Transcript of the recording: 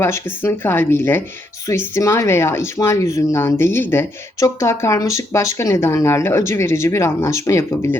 Başkasının kalbiyle suistimal veya ihmal yüzünden değil de çok daha karmaşık başka nedenlerle acı verici bir anlaşma yapabilir.